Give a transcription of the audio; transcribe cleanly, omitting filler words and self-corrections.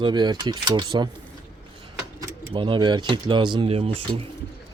Bir erkek sorsam, bana bir erkek lazım diye Musul.